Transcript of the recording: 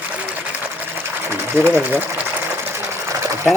দূরে।